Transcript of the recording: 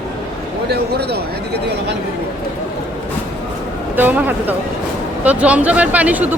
ওইটা উপরে দাও, এদিকে দিও না, পানি পড়বে। দাও, আমার হাতে দাও। তো জমজমের পানি শুধু।